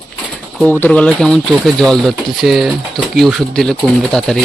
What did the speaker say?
কবুতরগুলো কেমন চোখে জল ধরতেছে, তো কি ওষুধ দিলে কমবে তাড়াতাড়ি?